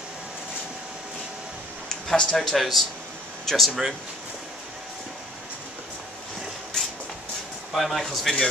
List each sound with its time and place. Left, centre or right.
1.9 s speech: centre
7.7 s speech: centre